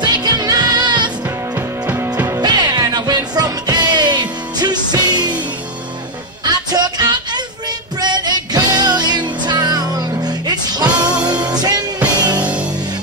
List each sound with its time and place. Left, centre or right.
0.0 s music: right
2.4 s music: right
6.4 s music: right
12.4 s music: centre